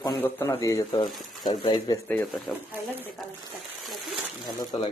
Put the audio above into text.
Phone করতো না, দিয়ে যেত, সারপ্রাইজ ভেস্তে যেত সব। ভালো লাগছে কালারটা নাকি? ভালো তো লাগে।